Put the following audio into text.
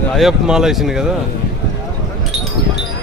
అయ్యప్ప మాల వేసింది కదా.